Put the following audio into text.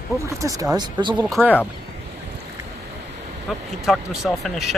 Oh, look at this, guys. There's a little crab. Oh, he tucked himself in his shell.